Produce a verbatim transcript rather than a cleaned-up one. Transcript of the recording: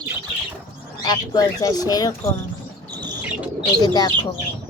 এক পর্যায়ে সেরকম। এই যে দেখো।